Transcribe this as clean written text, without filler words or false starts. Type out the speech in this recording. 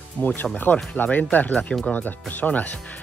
mucho mejor. La venta es relación con otras personas.